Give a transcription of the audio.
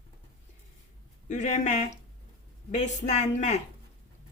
Üreme, beslenme.